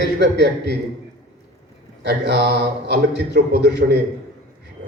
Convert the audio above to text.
দেশব্যাপী একটি আলোকচিত্র প্রদর্শনী।